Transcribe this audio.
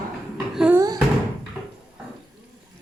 Huh?